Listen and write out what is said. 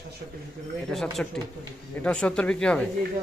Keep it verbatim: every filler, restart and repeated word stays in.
এটা সাতষট্টি, এটাও সত্তর বিক্রি হবে।